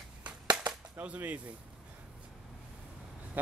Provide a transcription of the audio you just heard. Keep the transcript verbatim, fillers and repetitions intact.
That was amazing.